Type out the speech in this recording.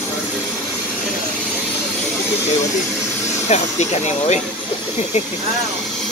Tika ni oy.